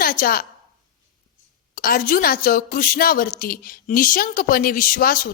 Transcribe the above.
अर्जुनाचं कृष्णावरती निशंकपणे विश्वास होता.